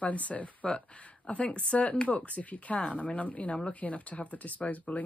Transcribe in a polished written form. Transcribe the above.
Expensive, but I think certain books, if you can, I mean, I'm lucky enough to have the disposable